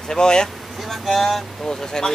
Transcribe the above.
Saya bawa ya. Silakan. Tunggu selesai dulu.